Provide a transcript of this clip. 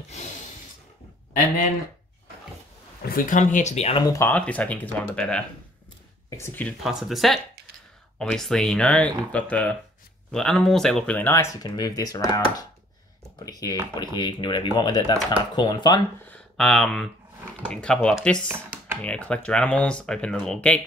And then if we come here to the animal park, this I think is one of the better executed parts of the set. Obviously, you know, we've got the little animals. They look really nice. You can move this around, put it here, put it here. You can do whatever you want with it. That's kind of cool and fun. You can couple up this, you know, collect your animals, open the little gate.